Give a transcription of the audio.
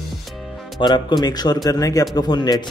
और आपको make sure करना है कि आपका फ़ोन नेट।